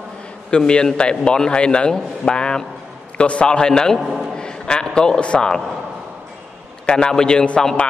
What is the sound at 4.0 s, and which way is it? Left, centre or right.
Speech, centre.